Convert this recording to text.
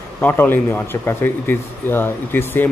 Not only in the on-chip graphics, it is same.